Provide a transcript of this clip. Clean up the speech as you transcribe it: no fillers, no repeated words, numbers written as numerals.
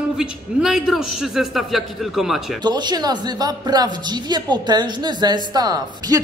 Zamówić najdroższy zestaw, jaki tylko macie. To się nazywa prawdziwie potężny zestaw.